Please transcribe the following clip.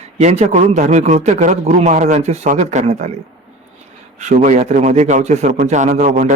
यांच्याकडून धार्मिक नृत्य करत गुरु महाराजांचे स्वागत करण्यात आले. शोभायात्रेमध्ये गावचे सरपंच आनंदराव भंडारे.